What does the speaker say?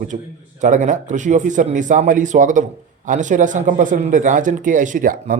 ചടങ്ങിന് കൃഷി ഓഫീസർ നിസാം അലി സ്വാഗതവും അനശ്വര സംഘം പ്രസിഡന്റ് രാജൻ കെ ഐശ്വര്യ.